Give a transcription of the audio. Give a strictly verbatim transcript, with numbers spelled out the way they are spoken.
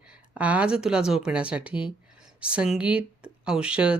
आज तुला झोपण्यासाठी संगीत, औषध.